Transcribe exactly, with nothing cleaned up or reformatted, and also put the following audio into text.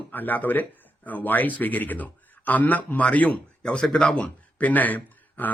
അല്ലാത്തവര് വായിൽ സ്വീകരിക്കുന്നു. അന്ന് മറിയും യൗസേപ്പിതാവും പിന്നെ.